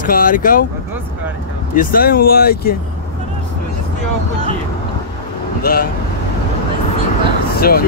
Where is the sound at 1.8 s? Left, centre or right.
Left.